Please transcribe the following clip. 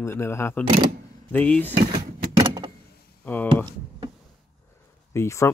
That never happened. These are the front.